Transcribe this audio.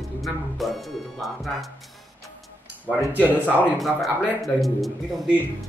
Thứ năm hàng tuần sẽ gửi thông báo chúng ta. Và đến chiều thứ sáu thì chúng ta phải update đầy đủ những cái thông tin.